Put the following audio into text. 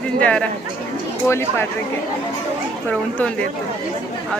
ಜಿಂಜಾರ ಗೋಲಿ ಪಾಡ್ರಿಗೆ ಪೂರ ಉಂತೊಂದಿತ್ತು.